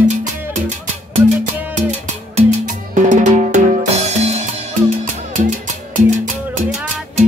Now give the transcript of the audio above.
En serio, no te quiere tu. Cuando yo te digo, ella solo le hace.